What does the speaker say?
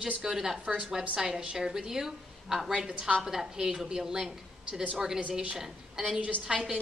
Just go to that first website I shared with you. Right at the top of that page will be a link to this organization. And then you just type in